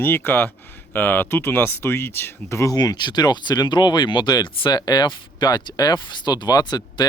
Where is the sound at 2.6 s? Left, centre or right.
Left.